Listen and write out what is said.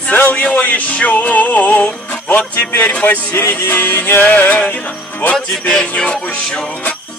Цел его ищу, вот теперь посередине, вот теперь не упущу.